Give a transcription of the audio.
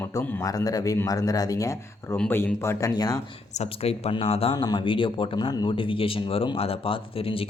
மட்டும் மறந்துடவே மறந்துடாதீங்க. ரொம்ப இம்பார்ட்டன்ட். ஏன்னா சப்ஸ்கிரைப் பண்ணாதான் நம்ம வீடியோ போட்டோம்னா நோட்டிஃபிகேஷன் வரும், அதை பார்த்து தெரிஞ்சுக்க.